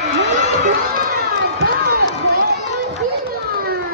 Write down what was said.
Nice one! Point for Messina.